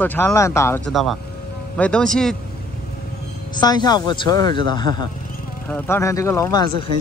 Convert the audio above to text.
缠乱打了，知道吧？买东西三下五除二，知道吧？当然，这个老板是很。